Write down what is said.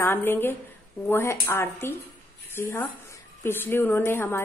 नाम लेंगे वो है आरती। जी हाँ, पिछली उन्होंने हमारे।